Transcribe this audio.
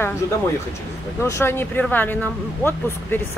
Уже домой ехать через 2 дня. Ну что они прервали нам отпуск.